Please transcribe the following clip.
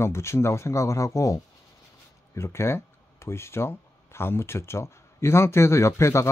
묻힌다고 생각을 하고 이렇게 보이시죠? 다 안 묻혔죠? 이 상태에서 옆에다가.